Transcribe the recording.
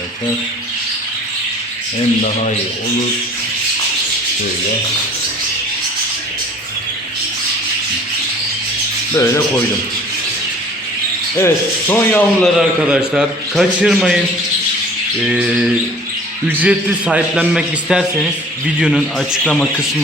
Arkadaşlar. Hem daha iyi olur. Şöyle. Böyle koydum. Evet, son yavruları arkadaşlar. Kaçırmayın. Ücretli sahiplenmek isterseniz videonun açıklama kısmı.